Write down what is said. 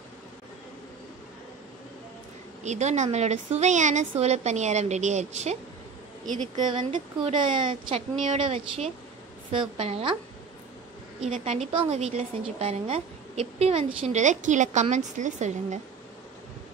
இதோ நம்மளோட சுவையான சோள பணியாரம் ரெடி ஆயிடுச்சு. இதுக்கு வந்து கூட சட்னியோடு வச்சு சர்வ் பண்ணலாம். இதை கண்டிப்பாக உங்கள் வீட்டில் செஞ்சு பாருங்கள். எப்படி வந்துச்சுன்றதை கீழே கமெண்ட்ஸில் சொல்லுங்கள்.